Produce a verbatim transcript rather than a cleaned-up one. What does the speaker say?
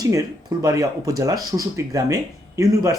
ময়মনসিংহের ফুলবাড়িয়া উপজেলার সুসুতি গ্রামে ইউনিভার্সিটি।